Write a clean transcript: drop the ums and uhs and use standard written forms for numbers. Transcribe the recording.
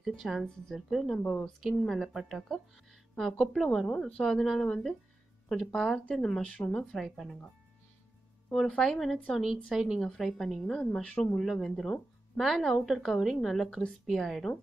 Chances இருக்குது. நம்ம skin மேலே பட்டாக்கா கொப்பளம் வரும். ஸோ அதனால் வந்து கொஞ்சம் பார்த்து இந்த மஷ்ரூமை ஃப்ரை பண்ணுங்கள். ஒரு 5 minutes on each side நீங்கள் ஃப்ரை பண்ணிங்கன்னா அந்த மஷ்ரூம் உள்ளே வெந்துடும். மேலே அவுட்டர் கவரிங் நல்லா கிறிஸ்பியாகிடும்.